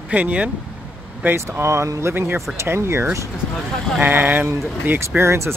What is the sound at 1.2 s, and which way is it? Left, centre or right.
Speech, right.